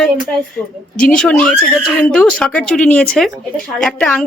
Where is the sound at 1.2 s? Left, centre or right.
Centre.